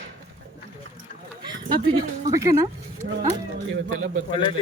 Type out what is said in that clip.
ಅಪ್ಪಿ, ಓಕೆನಾ? ಇವತ್ತೆಲ್ಲ.